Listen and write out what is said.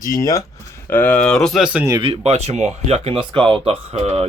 Сидіння. Рознесені, бачимо, як і на скаутах.